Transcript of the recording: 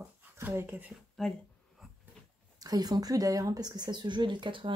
Travail café. Allez. Enfin, ils font plus d'ailleurs, hein, parce que ça se jeu, il est de 80.